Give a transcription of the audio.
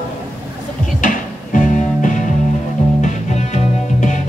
So kiss.